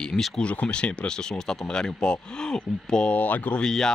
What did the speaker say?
Mi scuso come sempre se sono stato magari un po' aggrovigliato.